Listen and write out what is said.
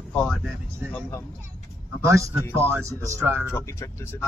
Fire damage there. And most of the fires in Australia.